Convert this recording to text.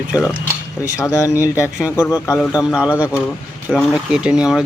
চলো তাহলে সাদা আর নীলটা একসঙ্গে করবো, কালোটা আমরা আলাদা করবো। চলো আমরা কেটে নিয়ে আমরা।